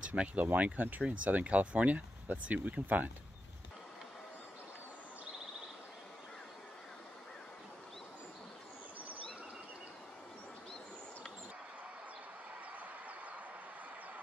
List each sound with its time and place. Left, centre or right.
0.0 s speech: right
0.6 s speech: right
1.2 s speech: right